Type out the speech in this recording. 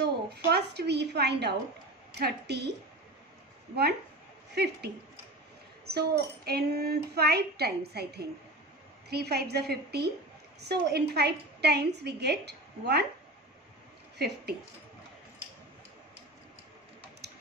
So first we find out 30, 150. So in 5 times, I think 3 fives are 15. So in 5 times we get 150.